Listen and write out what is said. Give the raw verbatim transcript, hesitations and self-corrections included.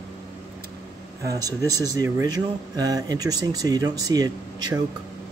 Uh, so this is the original. Uh, interesting, so you don't see a choke.